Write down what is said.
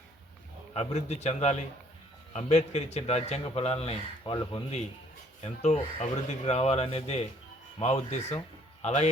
అభివృద్ధి చెందాలి. అంబేద్కర్ ఇచ్చిన రాజ్యాంగ ఫలాల్ని వాళ్ళు పొంది ఎంతో అభివృద్ధికి రావాలనేదే మా ఉద్దేశం. అలాగే.